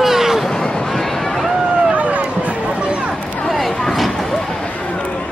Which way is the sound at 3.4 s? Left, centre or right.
Centre.